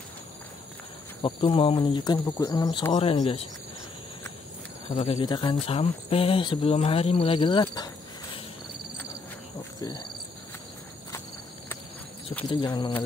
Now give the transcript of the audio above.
Waktu mau menunjukkan pukul 6 sore nih guys. Apakah kita akan sampai sebelum hari mulai gelap? Oke. So kita jangan mengeluh.